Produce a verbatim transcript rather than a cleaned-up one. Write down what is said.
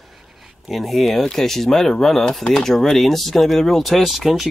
In here. Okay, she's made a runner for the edge already, and this is going to be the real test. Can she